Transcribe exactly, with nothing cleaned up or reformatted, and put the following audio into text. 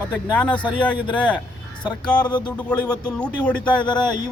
ಮತ್ತು ಜ್ಞಾನ ಸರಿಯಾಗಿದ್ದರೆ ಸರ್ಕಾರದ ದುಡ್ಡುಗಳು ಇವತ್ತು ಲೂಟಿ ಹೊಡಿತಾ ಇದ್ದಾರೆ. ಈ.